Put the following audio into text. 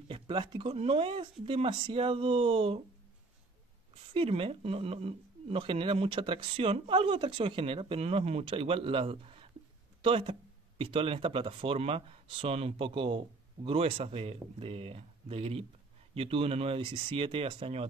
Es plástico, no es demasiado firme, no genera mucha tracción, algo de tracción genera, pero no es mucha. Igual todas estas pistolas en esta plataforma son un poco gruesas de grip. Yo tuve una 917 hace años.